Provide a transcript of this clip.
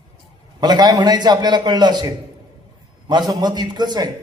मला काय म्हणायचं आपल्याला कळलं असेल. माझं मत इतकंच आहे.